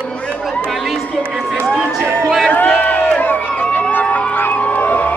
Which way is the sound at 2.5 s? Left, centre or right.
Left.